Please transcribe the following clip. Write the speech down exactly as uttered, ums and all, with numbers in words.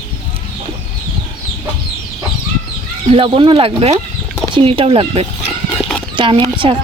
লবণও লাগবে, চিনিটাও লাগবে। তা আমি হচ্ছে।